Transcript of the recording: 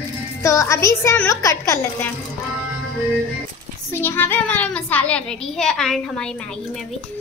तो अभी इसे हम लोग कट कर लेते हैं। तो यहाँ पे हमारा मसाला रेडी है एंड हमारी मैगी में भी।